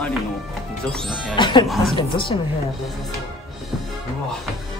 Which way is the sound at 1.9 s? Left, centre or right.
Centre.